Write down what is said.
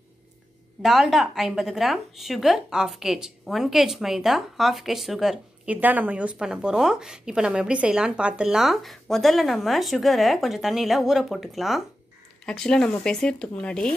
Dalda 50 gram, sugar half kg, 1 kg maida, half kg sugar. இதுதான் நம்ம use பண்ண போகிறோம். இப்போ நம்ம எப்படி செய்யலான்னு பார்த்துடலாம். முதல்ல நம்ம சுகரை கொஞ்சம் தண்ணியில் ஊற போட்டுக்கலாம். ஆக்சுவலாக நம்ம பிசையறதுக்கு முன்னாடி